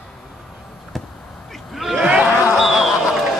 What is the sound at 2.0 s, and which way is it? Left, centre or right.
Speech, centre.